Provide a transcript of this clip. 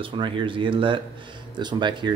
This one right here is the inlet. This one back here